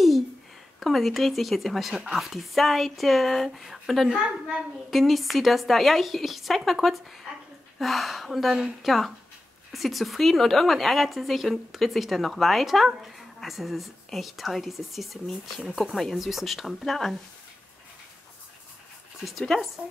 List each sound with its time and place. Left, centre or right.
0.7 s a woman's voice: centre
19.5 s a woman's voice: centre